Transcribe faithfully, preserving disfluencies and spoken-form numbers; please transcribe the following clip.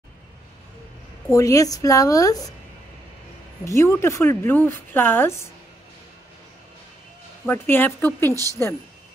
Coleus flowers, beautiful blue flowers, but we have to pinch them.